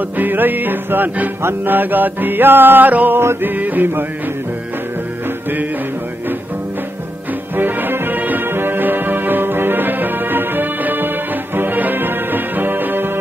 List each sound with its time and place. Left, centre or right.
0.2 s music: right
7.5 s music: right